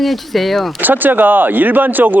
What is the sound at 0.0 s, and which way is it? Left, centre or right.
Speech, centre.